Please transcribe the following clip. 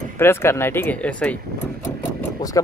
Press करना है, ठीक है, ऐसे ही। उसके।